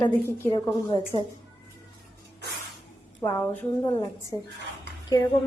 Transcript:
দেখি কিরকম হয়েছে। ওয়াও, সুন্দর লাগছে। কিরকম।